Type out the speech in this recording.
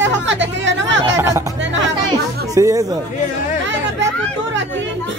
Jocotes que yo no veo que no Sí, eso. No ve futuro aquí.